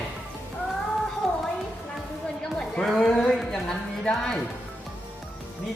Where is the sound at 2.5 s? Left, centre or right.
Centre.